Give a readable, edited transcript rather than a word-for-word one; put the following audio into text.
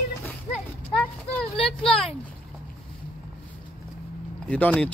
That's the lip line. You don't need.